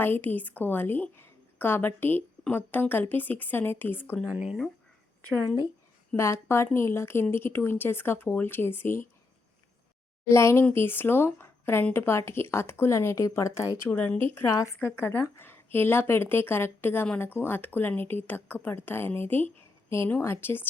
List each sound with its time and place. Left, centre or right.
0.0 s a woman's voice: left
4.3 s speech: right
6.1 s speech: left
10.2 s speech: left
10.8 s speech: left
13.9 s speech: left
14.8 s speech: left